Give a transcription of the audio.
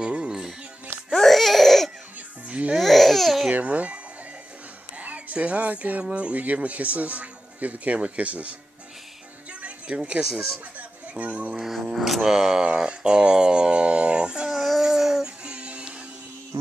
Ooh. Yeah, is that the camera? Say hi, camera. We give him kisses. Give the camera kisses. Give him kisses. Mwah. Oh.